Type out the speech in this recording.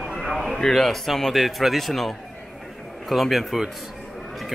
Here are some of the traditional Colombian foods. You can